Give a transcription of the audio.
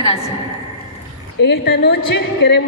En esta noche queremos